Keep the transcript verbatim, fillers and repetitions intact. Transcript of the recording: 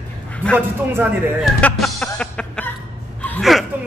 누가 뒷동산이래. 누가 뒷동.